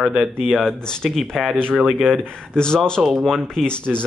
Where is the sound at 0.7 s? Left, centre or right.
Centre.